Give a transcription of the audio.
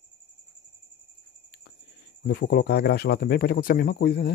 Quando eu for colocar a graxa lá também, pode acontecer a mesma coisa, né?